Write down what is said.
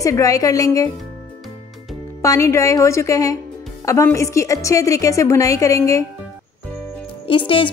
इसे ड्राई कर लेंगे। पानी ड्राई हो चुका है। अब हम इसकी अच्छे तरीके से भुनाई करेंगे। इस स्टेज।